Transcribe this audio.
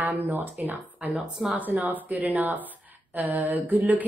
Am not enough. I'm not smart enough, good enough, good looking.